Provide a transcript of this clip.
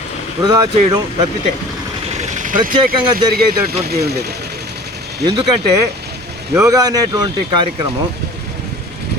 వృధా చేయడం తప్పితే ప్రత్యేకంగా జరిగేటటువంటి ఏం లేదు. ఎందుకంటే యోగా అనేటువంటి కార్యక్రమం.